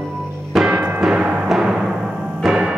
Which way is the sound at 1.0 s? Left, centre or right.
Right.